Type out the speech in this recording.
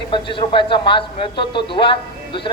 25 रुपयाचा मास्क मिळतो, तो धुवा. दुसऱ्या.